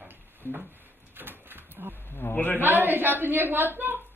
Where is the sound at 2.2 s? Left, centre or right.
Left.